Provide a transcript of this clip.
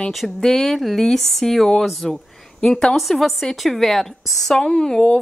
Gente, delicioso! Então, se você tiver só um ovo,